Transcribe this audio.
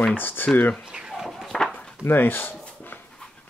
Points too. Nice.